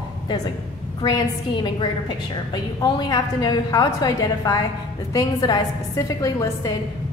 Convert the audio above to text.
There's a grand scheme and greater picture, but you only have to know how to identify the things that I specifically listed.